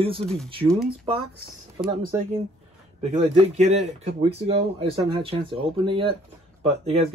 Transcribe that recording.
This would be June's box, if I'm not mistaken, because I did get it a couple weeks ago. I just haven't had a chance to open it yet. But you guys.